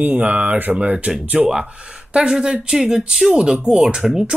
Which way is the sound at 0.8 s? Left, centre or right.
Right.